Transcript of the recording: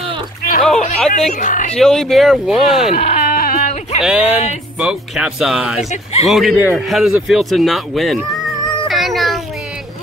Oh, I think Jilly Bear won. And boat capsized. Logie Bear, how does it feel to not win? I don't win.